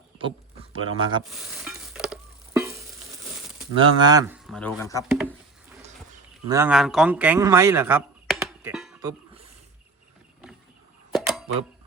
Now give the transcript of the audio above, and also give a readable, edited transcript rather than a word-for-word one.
ปุ๊บเปิดออกมาครับ เนื้องานมาดูกันครับ เนื้องานกองแก๊งไหมเหรอครับ แกะปุ๊บ ปุ๊บ